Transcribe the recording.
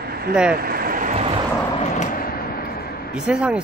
근데 이 세상에.